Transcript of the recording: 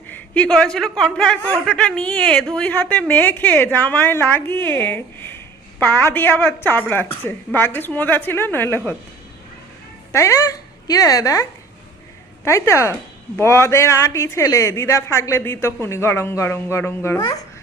কি করেছিল, কর্নফ্লাওয়ার কৌটোটা নিয়ে দুই হাতে মেখে জামায় লাগিয়ে পা দিয়ে আবার চাবড়াচ্ছে। ভাগ্যিস মোজা ছিল, নইলে হতো, তাই না? কি রে দেখ, তাই তো বদের আঁটি ছেলে, দিদা থাকলে দিত খুনি গরম গরম গরম গরম।